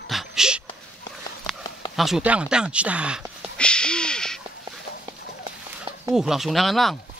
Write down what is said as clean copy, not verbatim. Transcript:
Tah, shh. Langsung tangan, tangan, tah. Shh. Langsung tangan lang.